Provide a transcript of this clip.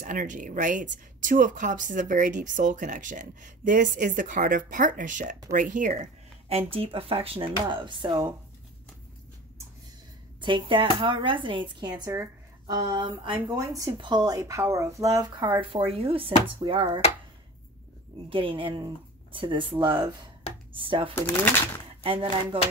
Energy, right? Two of Cups is a very deep soul connection. This is the card of partnership right here, and deep affection and love. So take that how it resonates, Cancer. I'm going to pull a Power of Love card for you since we are getting into this love stuff with you. And then I'm going